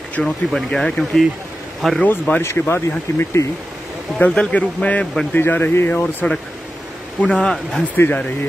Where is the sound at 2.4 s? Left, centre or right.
Left.